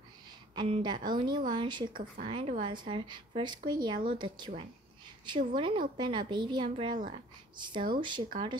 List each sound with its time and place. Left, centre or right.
0.6 s speech: centre